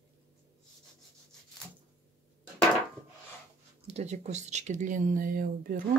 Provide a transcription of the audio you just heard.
Вот эти косточки длинные я уберу.